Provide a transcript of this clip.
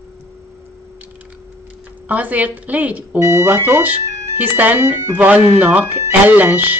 Azért légy óvatos, hiszen vannak ellenség.